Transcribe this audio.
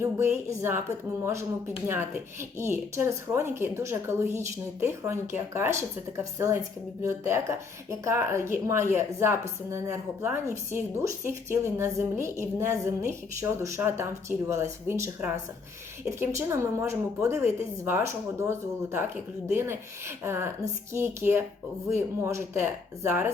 Любий запит ми можемо підняти. І через хроніки дуже екологічно йти, хроніки Акаші, це така вселенська бібліотека, яка має записи на енергоплані всіх душ, всіх втілень на землі і в неземних, якщо душа там втілювалась в інших расах. І таким чином ми можемо подивитись з вашого дозволу, так, як людини, наскільки ви можете зараз.